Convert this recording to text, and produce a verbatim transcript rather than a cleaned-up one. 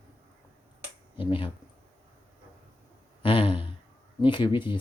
เห็นไหมครับ อ่า นี่คือวิธี